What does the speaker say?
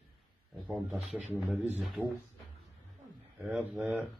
E kam të arsyeshme me vizitu edhe.